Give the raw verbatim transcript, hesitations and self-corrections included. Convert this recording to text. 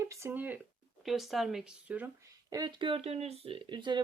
Hepsini göstermek istiyorum. Evet, gördüğünüz üzere.